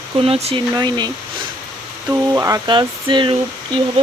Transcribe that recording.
কোনো চিহ্নই নেই। তো আকাশ যে রূপ কীভাবে।